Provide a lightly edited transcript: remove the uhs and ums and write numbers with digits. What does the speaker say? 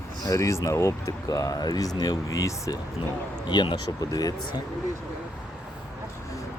Різна оптика, різні обвіси. Ну, є на що подивитися.